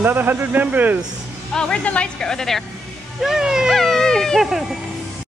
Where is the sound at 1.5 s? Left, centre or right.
Centre.